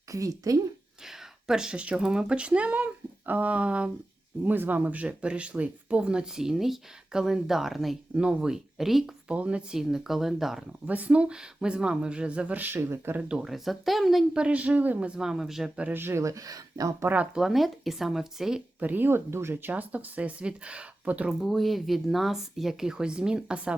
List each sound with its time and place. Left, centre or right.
0.1 s speech: right
1.0 s speech: centre
8.1 s speech: centre
9.3 s speech: centre
10.8 s speech: centre
13.1 s speech: centre
14.3 s speech: centre
15.9 s speech: right
17.3 s speech: centre
18.8 s speech: right
21.2 s speech: centre